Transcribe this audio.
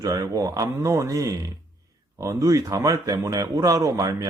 줄 알고 암논이 누이 다말 때문에 우라로 말미암.